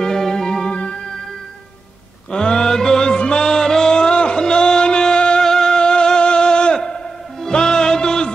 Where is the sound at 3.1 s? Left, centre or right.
Left.